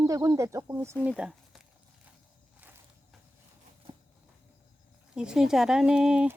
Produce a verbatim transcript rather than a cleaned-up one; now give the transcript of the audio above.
군데군데 조금 있습니다. 이순이 잘하네.